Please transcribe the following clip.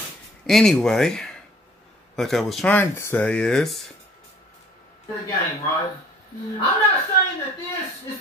Anyway, like I was trying to say is the game, right? I'm not saying that this is